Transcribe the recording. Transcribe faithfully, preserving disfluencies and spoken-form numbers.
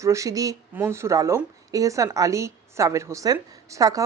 Rashidi, Mansur Alam, Ehsan Ali, Saber Hossain, Sakhawat.